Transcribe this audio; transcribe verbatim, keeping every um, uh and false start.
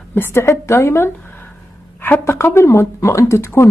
مستعد دايما حتى قبل ما أنت تكون.